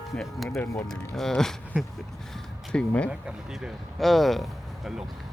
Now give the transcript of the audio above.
เนี่ยมันเดินวนอย่างนี้ เออ ถึงไหม แล้วกลับมาที่เดิม เออ ตลก